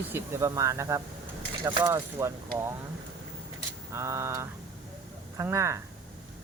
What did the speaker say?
20โดยประมาณนะครับ แล้วก็ส่วนของ ข้างหน้า